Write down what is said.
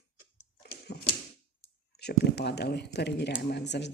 Щоб не падали. Перевіряємо, як завжди.